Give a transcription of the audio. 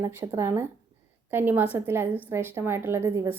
നക്ഷത്രമാണ്. കന്നിമാസത്തിൽ അതിശ്രേഷ്ഠമായിട്ടുള്ളൊരു ദിവസം.